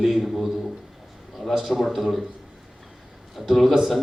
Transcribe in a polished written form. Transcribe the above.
ಇರ್ಬೋದು, ರಾಷ್ಟ್ರ ಮಟ್ಟದೊಳಗೆ. ಅದ್ರೊಳಗೆ.